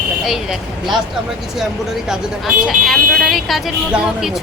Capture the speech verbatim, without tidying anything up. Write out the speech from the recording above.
এই দেখেন। লাস্ট আমরা কিছু এমব্রয়ডারি কাজে দেখাবো। আচ্ছা, এমব্রয়ডারি কাজের মধ্যেও কিছু।